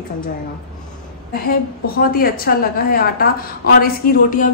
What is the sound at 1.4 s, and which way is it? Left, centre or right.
A woman's voice, left.